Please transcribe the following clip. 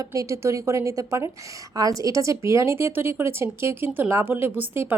আপনি এটি তৈরি করে নিতে পারেন। আর এটা যে বিরিয়ানি দিয়ে তৈরি করেছেন কেউ কিন্তু না বললে বুঝতেই পারবে।